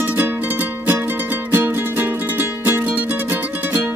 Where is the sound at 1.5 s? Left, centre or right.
Right.